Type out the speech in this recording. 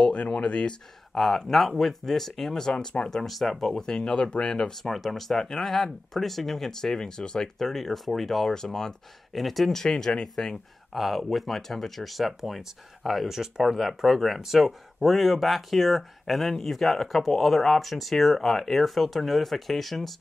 In one of these, not with this Amazon smart thermostat, but with another brand of smart thermostat. And I had pretty significant savings. It was like $30 or $40 a month, and it didn't change anything with my temperature set points. It was just part of that program. So we're gonna go back here, and then you've got a couple other options here. Air filter notifications.